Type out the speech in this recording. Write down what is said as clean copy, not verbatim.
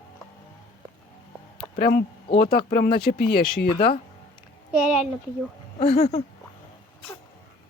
Прям отак, прям наче п'єш її, да? Я реально п'ю.